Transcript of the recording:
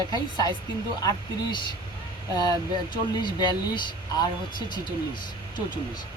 দেখাই সাইজ কিন্তু 38, 40, 42 আর হচ্ছে 46, 44।